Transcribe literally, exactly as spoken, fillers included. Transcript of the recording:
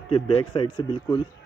के back side से बिल्कुल।